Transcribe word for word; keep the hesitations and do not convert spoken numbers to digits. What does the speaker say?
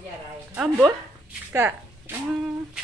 Ambo, Kak. Hmm.